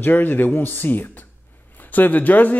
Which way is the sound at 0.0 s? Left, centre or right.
Left.